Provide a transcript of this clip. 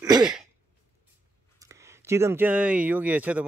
지금 저희 여기에 저도.